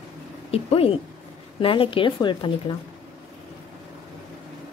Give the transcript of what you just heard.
இப்போ மேலே கீழே ஃபோல்ட் பண்ணிக்கலாம்.